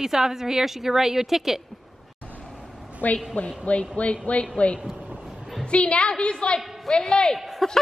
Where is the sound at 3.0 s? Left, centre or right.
Left.